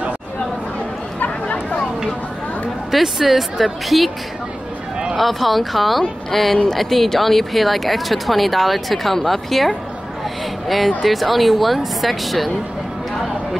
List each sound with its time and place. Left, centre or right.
1.2 s a sound: left
2.9 s speech: centre
5.1 s speech: centre
11.0 s speech: centre